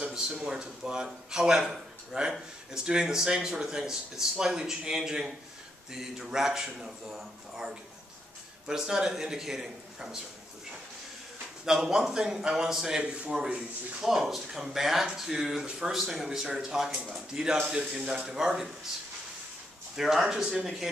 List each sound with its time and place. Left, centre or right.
0.0 s speech: right
11.6 s speech: centre
20.0 s speech: centre